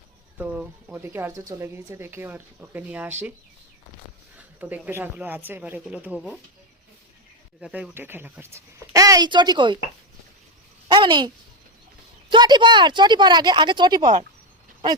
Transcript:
তো ওদিকে আর্য চলে গিয়েছে, দেখে আর ওকে নিয়ে আসি। তো দেখতে থাকলো আছে, এবার এগুলো ধোবো। জায়গাটায় উঠে খেলা করছে। এই চটি কই? এই মানে চটি পর, চটি পর, আগে আগে চটি পর। মানে।